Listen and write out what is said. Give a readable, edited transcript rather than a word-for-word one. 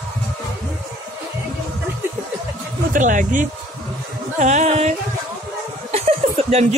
Muter lagi. Hai. Jangan gitu.